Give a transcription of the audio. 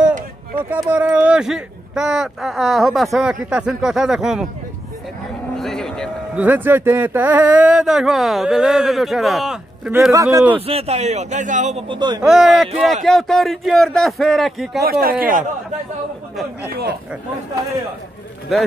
Ô Caboré, hoje a arrobação aqui tá sendo cotada como? 280. 280. É, Dojval, beleza, meu xará? Primeiro vaca 200 aí, ó. 10 arroba por 2 mil. Oi, aqui é o tourinho de ouro da feira aqui, Caboré. Mostra aqui, ó. 10 arroba por 2 mil, ó. Mostra aí, ó. 10.